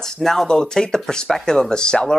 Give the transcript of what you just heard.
Now though, take the perspective of a seller.